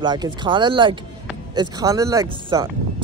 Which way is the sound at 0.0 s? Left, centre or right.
Centre.